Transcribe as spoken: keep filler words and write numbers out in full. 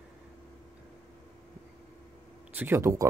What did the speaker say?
次はどこか。